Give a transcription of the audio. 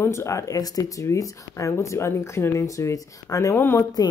I'm going to add hairstay to it. I'm going to be adding crinoline to it. And then one more thing.